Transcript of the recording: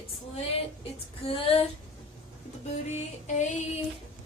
It's lit. It's good. The booty, ayy.